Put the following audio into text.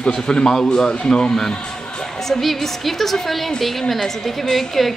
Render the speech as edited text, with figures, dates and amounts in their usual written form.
Det er selvfølgelig meget ud og alt sådan noget, men. Ja, altså vi skifter selvfølgelig en del, men altså det kan vi jo ikke.